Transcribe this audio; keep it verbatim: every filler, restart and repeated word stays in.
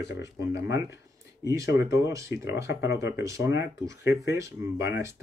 Te respondan mal. Y sobre todo, si trabajas para otra persona, tus jefes van a estar